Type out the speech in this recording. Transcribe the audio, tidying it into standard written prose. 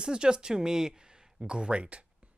This is just, to me, great.